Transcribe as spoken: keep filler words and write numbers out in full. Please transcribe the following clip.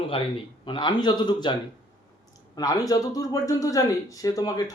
গাড়ি নেই, মানে আমি যতটুকু জানি, মানে আমি যতদূর পর্যন্ত জানি সে তোমাকে।